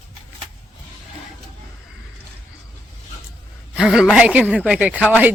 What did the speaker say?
আমার মায়ে কেমনে কয় কয় খাওয়াই।